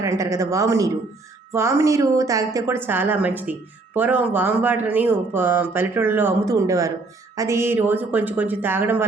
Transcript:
అంటారు కదా, వాము నీరు. వాము నీరు తాగితే కూడా చాలా మంచిది. పూర్వం వాము వాటర్ అని పల్లెటూళ్ళలో అమ్ముతూ ఉండేవారు. అది రోజు కొంచెం కొంచెం తాగడం వల్ల.